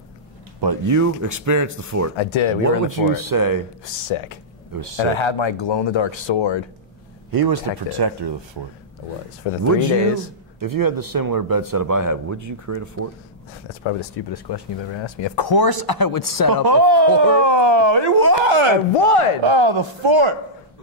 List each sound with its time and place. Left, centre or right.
0.8 s speech: right
2.1 s speech: left
2.9 s speech: right
3.8 s speech: left
7.2 s speech: right
9.7 s speech: right
9.9 s speech: left
10.6 s speech: right
13.7 s speech: left
14.3 s speech: left
16.6 s speech: right
18.4 s speech: right
18.9 s speech: left
19.4 s a man's voice: right